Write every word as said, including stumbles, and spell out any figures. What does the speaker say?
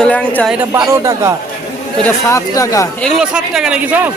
ল্যাংচা এটা বারো টাকা, এটা সাত টাকা। এগুলো সাত টাকা নাকি সব?